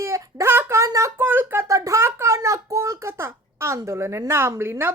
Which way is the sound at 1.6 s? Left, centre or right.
Right.